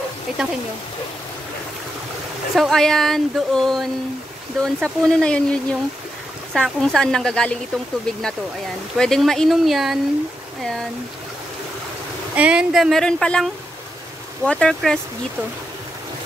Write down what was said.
Wait lang sa inyo. So, ayan, doon sa puno na yun, yun yung kung saan nanggagaling itong tubig na to. Ayan. Pwedeng mainom yan. Ayan. And meron palang watercress dito.